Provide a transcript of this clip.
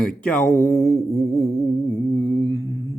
เจ้า